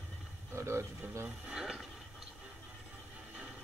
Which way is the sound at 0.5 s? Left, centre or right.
Right.